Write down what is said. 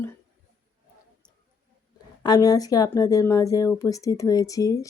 আমি আজকে আপনাদের মাঝে উপস্থিত হয়েছি।